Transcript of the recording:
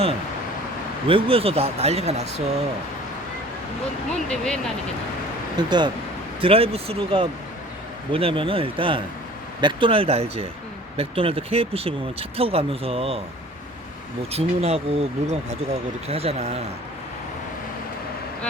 외국에서 난리가 났어. 뭔데 왜 난리가 나? 그러니까 드라이브 스루가 뭐냐면은 일단 맥도날드 알지? 응. 맥도날드 KFC 보면 차 타고 가면서 뭐 주문하고 물건 가져가고 이렇게 하잖아.